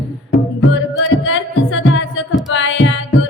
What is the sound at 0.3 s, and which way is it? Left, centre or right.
Music, left.